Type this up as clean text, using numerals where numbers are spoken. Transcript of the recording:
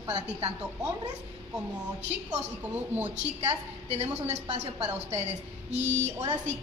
Para ti, tanto hombres como chicos y como chicas, tenemos un espacio para ustedes. Y ahora sí.